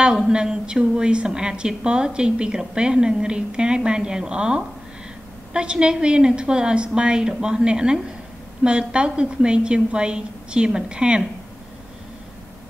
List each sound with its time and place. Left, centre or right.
0.0 s a woman's voice: centre